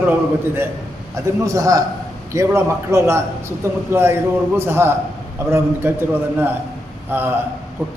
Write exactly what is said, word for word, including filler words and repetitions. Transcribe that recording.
ಅವ್ರಿಗೆ ಗೊತ್ತಿದೆ. ಅದನ್ನೂ ಸಹ ಕೇವಲ ಮಕ್ಕಳಲ್ಲ, ಸುತ್ತಮುತ್ತಲ ಇರುವವರೆಗೂ ಸಹ ಅವರ ಒಂದು ಕಲ್ಚರು ಅದನ್ನು ಕೊಟ್ಟು.